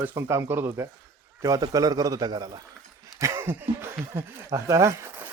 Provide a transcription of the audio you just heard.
पण काम करत होत्या तेव्हा आता कलर करत होत्या घराला. आता.